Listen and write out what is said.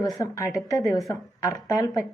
അടുത്ത ദിവസം ഹർത്താൽ.